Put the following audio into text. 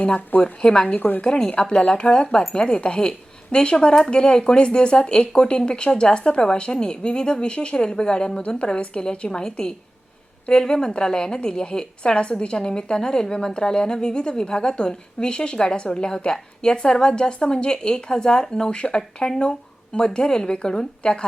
नागपूर. हेमांगी कुलकर्णी आपल्याला ठळक बातम्या देत आहे. देशभरात गेल्या 19 दिवसात 1 कोटींपेक्षा जास्त प्रवाशांनी विविध विशेष रेल्वे गाड्यांमधून प्रवेश केल्याची माहिती रेल्वे मंत्रालयानं दिली आहे. सणासुदीच्या निमित्तानं रेल्वे मंत्रालयानं विविध विभागातून विशेष गाड्या सोडल्या होत्या. यात सर्वात जास्त म्हणजे 1998 मध्य रेल्वेकडून, त्या.